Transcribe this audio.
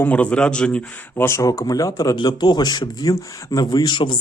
Розрядженні вашого акумулятора для того, щоб він не вийшов з